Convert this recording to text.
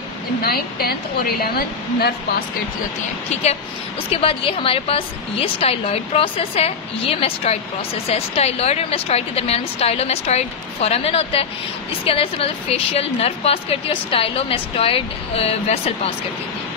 9th, 10th और 11th nerve पास करती होती हैं, ठीक है। उसके बाद ये हमारे पास ये स्टाइलॉइड प्रोसेस है, ये मेस्टॉइड प्रोसेस है। स्टाइलॉइड और मेस्टॉइड के दरमियान में स्टाइलोमेस्टॉइड फोरामेन होता है, इसके अंदर से मतलब फेशियल नर्व पास करती है और स्टाइलोमेस्टॉइड वेसल पास करती है।